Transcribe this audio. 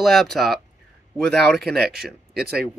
Laptop without a connection. It's a